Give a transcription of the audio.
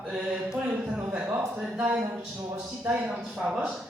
poliuretanowego, które daje nam wytrzymałości, daje nam trwałość.